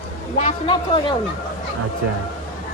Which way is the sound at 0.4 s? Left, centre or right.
Centre.